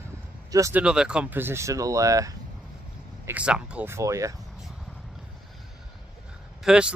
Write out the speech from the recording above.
Just another compositional example for you. Personally,